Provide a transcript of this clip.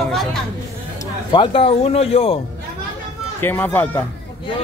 Falta uno yo. ¿Quién más falta?